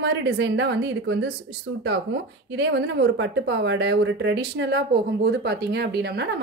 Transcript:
மாதிரி டிசைன் தான் வந்து இதுக்கு வந்து சூட் ஆகும். இதே வந்து நம்ம ஒரு பட்டு பாவாடை ஒரு ட்ரெடிஷ்னலாக போகும்போது பார்த்தீங்க அப்படின்னம்னா நம்ம